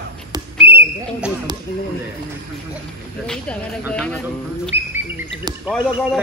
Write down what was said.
Coi thôi, coi thôi.